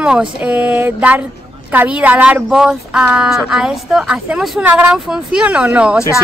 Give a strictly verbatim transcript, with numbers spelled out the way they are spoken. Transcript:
Eh, dar cabida, dar voz a, a esto, ¿hacemos una gran función o no? O sea, Sí, sí.